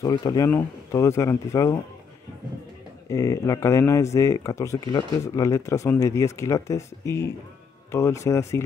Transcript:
Oro italiano, todo es garantizado. La cadena es de 14 quilates, las letras son de 10 quilates y todo el seda.